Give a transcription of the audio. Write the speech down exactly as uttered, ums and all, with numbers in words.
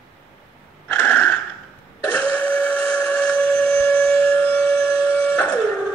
(no speech)